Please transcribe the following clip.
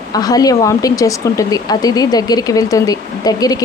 Ahalya vomiting చేసుకుంటుంది. అతిథి దగ్గరికి వెళ్తుంది. దగ్గరికి.